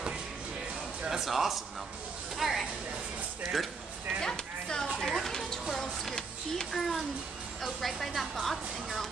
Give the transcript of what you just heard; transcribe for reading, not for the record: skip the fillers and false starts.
That's awesome, though. All right. Good? Yep. So I want you to twirl so your feet are on, oh, right by that box, and you're on.